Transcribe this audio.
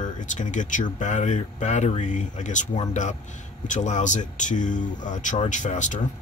It's going to get your battery, I guess, warmed up, which allows it to charge faster.